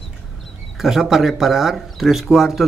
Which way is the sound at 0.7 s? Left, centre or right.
Centre.